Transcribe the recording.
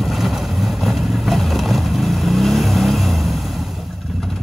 (no speech)